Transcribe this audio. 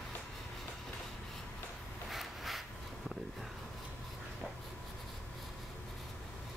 Right.